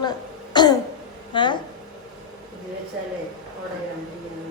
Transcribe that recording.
ഏ? ഇത് വെച്ചാലേ.